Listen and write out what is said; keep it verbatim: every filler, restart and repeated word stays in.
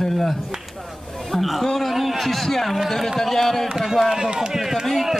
Ancora non ci siamo, deve tagliare il traguardo completamente.